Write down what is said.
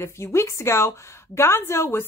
A few weeks ago, Gonzo was